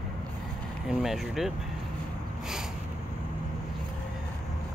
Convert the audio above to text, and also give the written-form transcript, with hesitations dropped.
And measured it.